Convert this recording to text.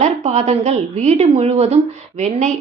பாதங்கள் வீடு முழுவதும் வெண்ணெய்.